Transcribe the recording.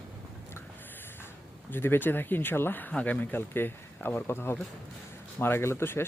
যদি বেঁচে থাকি ইনশাল্লাহ আগামীকালকে আবার কথা হবে, মারা গেলে তো শেষ।